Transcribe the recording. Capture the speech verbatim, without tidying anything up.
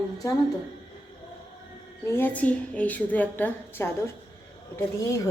জানো তো, নিয়ে যাচ্ছি এই শুধু একটা চাদর, এটা দিয়েই।